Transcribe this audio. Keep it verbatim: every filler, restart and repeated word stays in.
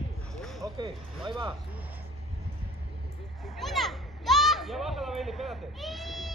Ok, ahí va. Una, dos. Ya bájala, Beni, espérate.